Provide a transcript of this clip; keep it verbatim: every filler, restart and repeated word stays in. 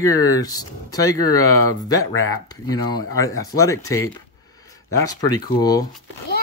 Tiger uh, vet wrap, you know, athletic tape. That's pretty cool. Yeah.